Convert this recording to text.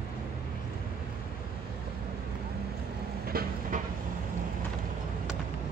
(no speech)